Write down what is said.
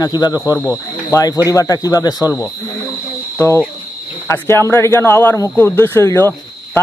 কিভাবে করব বা এই পরিবারটা কিভাবে চলবো। তো আজকে আমরার ইখানো আওয়ার মুখ্য উদ্দেশ্য অইলো,